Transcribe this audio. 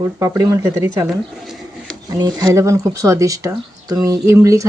पापडी म्हटलं तरी चालेल आणि खायला पण खूप स्वादिष्ट. तुम्ही इमली.